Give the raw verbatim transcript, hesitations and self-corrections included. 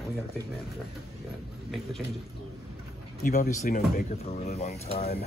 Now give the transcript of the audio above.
We gotta take manager. We gotta make the changes. You've obviously known Baker for a really long time.